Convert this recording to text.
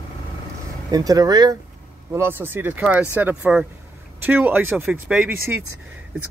Into the rear, we'll also see the car is set up for two ISOFIX baby seats. It's